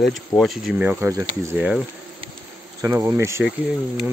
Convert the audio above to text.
De pote de mel que elas já fizeram. Só não vou mexer que não.